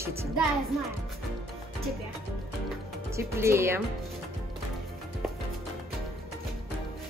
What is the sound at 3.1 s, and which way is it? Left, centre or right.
Speech, centre.